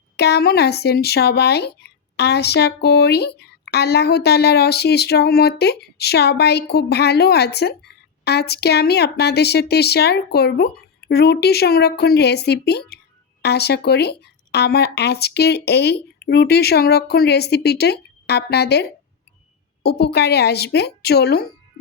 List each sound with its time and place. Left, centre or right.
0.2 s speech: left